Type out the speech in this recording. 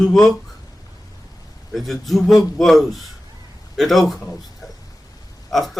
যুবক, এই যে যুবক বয়স, এটাও ক্ষণস্থায়ী। আস্তে।